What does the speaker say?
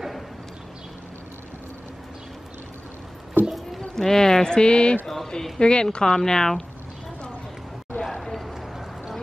There, see? You're getting calm now.